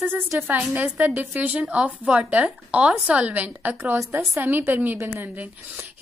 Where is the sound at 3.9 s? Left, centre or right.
Right.